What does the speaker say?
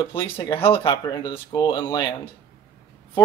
The police take a helicopter into the school and land. 4